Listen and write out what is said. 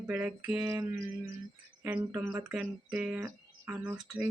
ಬೆಳಗ್ಗೆ 8-9 ಗಂಟೆ ಅನ್ನೋಷ್ಟ್ರಿಗೆ.